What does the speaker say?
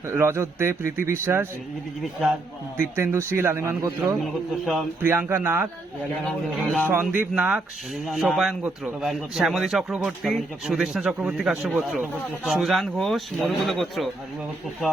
রজত দে, প্রীতি বিশ্বাস, দীপ্তেন্দু শীল, আলিমান গোত্র, প্রিয়াঙ্কা নাগ, সন্দীপ নাগ, সোপায়ন গোত্র, শ্যামলী চক্রবর্তী, সুদেষ্ণা চক্রবর্তী, কাশ্যপ গোত্র, সুজান ঘোষ, মধুকুল গোত্র।